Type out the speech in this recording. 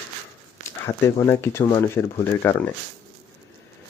হাতে গোনা কিছু মানুষের ভুলের কারণে।